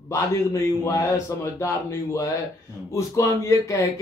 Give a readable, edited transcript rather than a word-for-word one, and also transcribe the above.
बालिग नहीं हुआ है, समझदार नहीं हुआ है, उसको हम ये कह।